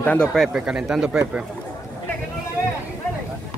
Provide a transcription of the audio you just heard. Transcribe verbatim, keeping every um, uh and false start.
Calentando Pepe, calentando Pepe.